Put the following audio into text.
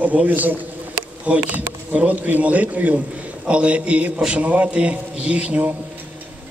Обов'язок, хоч короткою молитвою, але і пошанувати їхню.